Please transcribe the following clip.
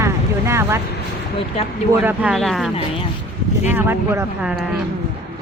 อยู่หน้าวัด ก๋วยจั๊บยวน บูรพาราม ที่ไหนอ่ะ อยู่หน้าวัดบูรพาราม